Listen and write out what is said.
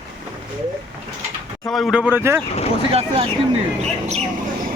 সবাই উঠে পড়েছে। কৌশিক আসছে আইসক্রিম নিয়ে।